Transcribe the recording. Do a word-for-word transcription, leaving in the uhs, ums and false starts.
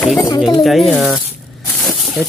Sử dụng những cái cái.